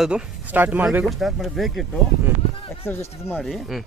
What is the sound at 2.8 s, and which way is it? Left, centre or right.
Speech, left.